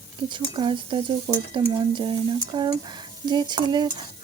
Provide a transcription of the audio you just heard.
কিছু কাজ টাজও করতে মন যায় না, কারণ যে ছেলে।